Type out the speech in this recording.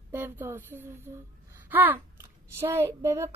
Bebek. Ha, şey bebek.